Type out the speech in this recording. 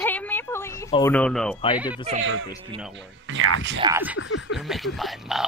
Save me, please. Oh, no, no. I did this on purpose. Do not worry. Yeah, God. You're making my mouth.